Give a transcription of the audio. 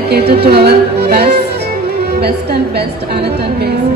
Dedicated to our best, best and best Annet and Basil.